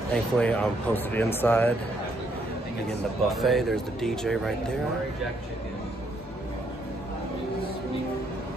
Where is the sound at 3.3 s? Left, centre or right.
Centre.